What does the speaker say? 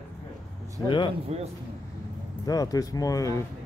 It's like investment. Да, то есть мой.